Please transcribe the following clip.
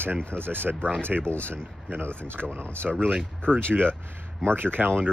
And as I said, brown tables and other things going on. So I really encourage you to mark your calendar.